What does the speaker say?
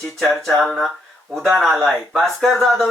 चर्चांना उधाण आलं आहे. भास्कर जाधव.